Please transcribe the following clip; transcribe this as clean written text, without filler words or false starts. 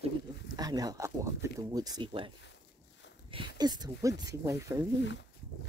I know, I walk through the woodsy way. It's the woodsy way for me.